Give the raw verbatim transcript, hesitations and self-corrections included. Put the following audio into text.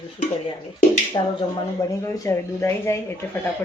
શું કરીએ આગળ. ચાલો, જમવાનું બની ગયું છે, હવે દૂધ આવી જાય એટલે ફટાફટ.